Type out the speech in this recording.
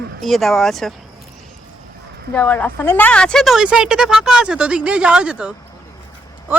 ইয়ে দেওয়া আছে, যাওয়ার রাস্তা নেই। না আছে তো, ওই সাইডটাতে ফাঁকা আছে তো, দিক দিয়ে যাওয়া যেত।